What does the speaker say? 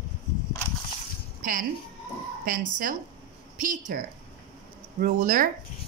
Pen, pencil, Peter, ruler.